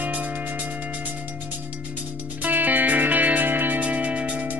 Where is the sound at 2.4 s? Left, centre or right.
Right.